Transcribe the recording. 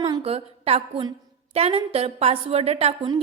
क्रमांक टाकून त्यानंतर पासवर्ड टाकून.